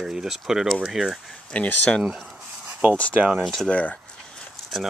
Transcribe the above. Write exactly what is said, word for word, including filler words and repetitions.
You just put it over here and you send bolts down into there. And